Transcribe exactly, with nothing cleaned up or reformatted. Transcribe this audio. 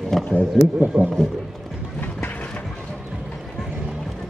Française, le soixante-deux.